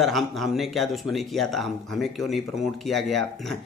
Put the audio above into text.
हमने क्या दुश्मनी किया था, हमें क्यों नहीं प्रमोट किया गया।